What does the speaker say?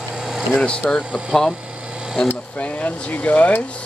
I'm going to start the pump and the fans, you guys.